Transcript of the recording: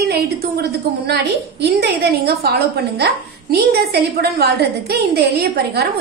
Night தூங்குறதுக்கு முன்னாடி இந்த இதை நீங்க ஃபாலோ பண்ணுங்க. நீங்க செழிப்புடன் வாழ்றதுக்கு இந்த எளிய பரிகாரம்.